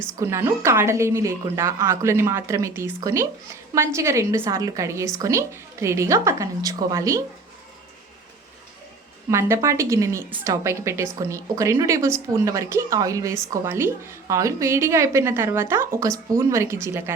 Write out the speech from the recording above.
తీసుకున్నాను. కాడలేమీ లేకుండా ఆకులని మాత్రమే తీసుకొని మంచిగా 2 సార్లు కడిగేసుకొని రెడీగా పక్కన ఉంచుకోవాలి. మందపాటి గిన్నెని స్టవ్ పైకి పెట్టేసుకొని ఒక 2 టేబుల్ స్పూన్ల వరకు ఆయిల్ వేసుకోవాలి. ఆయిల్ వేడిగా అయిపోయిన తర్వాత ఒక స్పూన్ వరకు జీలకర్ర.